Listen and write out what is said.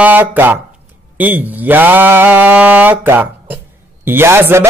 इय्याका, या ज़बर।